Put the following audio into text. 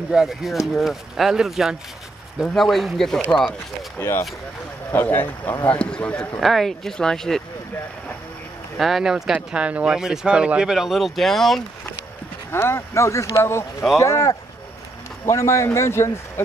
Grab it here and you're... Little John. There's no way you can get the prop. Yeah. Okay. All right. All right, just launched it. No one's got time to watch this. You want me to kind of give it a little down? Huh? No, just level. Oh. Jack! One of my inventions.